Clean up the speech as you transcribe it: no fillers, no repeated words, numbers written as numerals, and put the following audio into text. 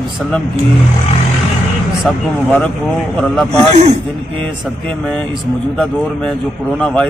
वसल्लम की सबको मुबारक हो और अल्लाह पाक इस दिन के सदक़े में इस मौजूदा दौर में जो कोरोना वायरस।